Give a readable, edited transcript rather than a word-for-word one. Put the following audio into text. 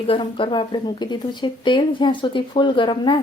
ગરમ કરવા આપણે મૂકી દીધું છે. તેલ જ્યાં સુધી ફૂલ ગરમ ના